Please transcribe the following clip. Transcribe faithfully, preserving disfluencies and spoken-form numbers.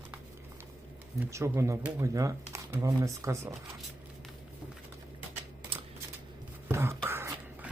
Нічого нового я вам не сказав. Так.